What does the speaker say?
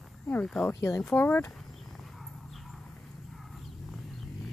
There we go, heeling forward.